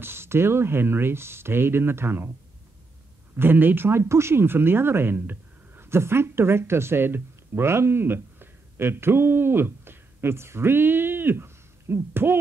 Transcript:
Still Henry stayed in the tunnel. Then they tried pushing from the other end. The Fat Director said, 1, 2, 3, pull.